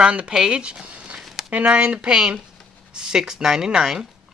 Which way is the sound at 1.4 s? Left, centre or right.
Right.